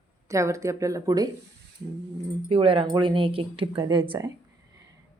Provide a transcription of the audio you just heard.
त्यावरती आपल्याला पुढे पिवळ्या रांगोळीने एक एक ठिपका द्यायचा आहे.